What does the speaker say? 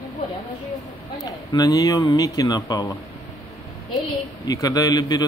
Ну, Боря, она же ее валяет. На нее Микки напала. Элли. И когда Элли берет